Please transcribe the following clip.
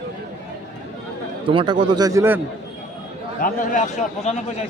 তোমারটা কত চাইছিলেন? 195।